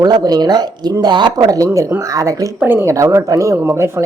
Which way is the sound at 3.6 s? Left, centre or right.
Right.